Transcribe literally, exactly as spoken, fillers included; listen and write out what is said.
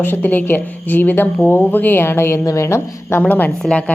ദോഷത്തിലേക്ക് ജീവിതം പോവുകയാണ് എന്ന് വേണം നമ്മൾ മനസ്സിലാക്കാൻ.